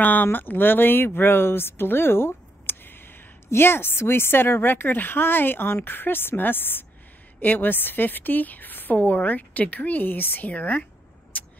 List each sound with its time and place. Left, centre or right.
0.0 s a woman's voice: left